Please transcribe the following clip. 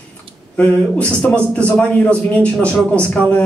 Usystematyzowanie i rozwinięcie na szeroką skalę.